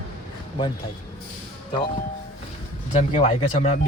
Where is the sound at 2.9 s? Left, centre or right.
Left.